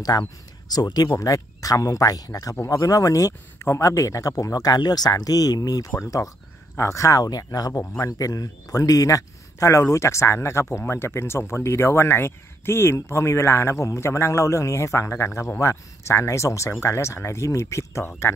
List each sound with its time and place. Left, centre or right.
0.1 s speech: left